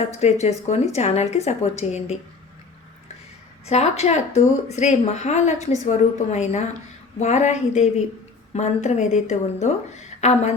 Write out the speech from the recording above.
Subscribe చేసుకొని ఛానల్కి support చేయండి. సాక్షాత్తు శ్రీ మహాలక్ష్మి స్వరూపమైన వారాహిదేవి మంత్రం ఏదైతే ఉందో ఆ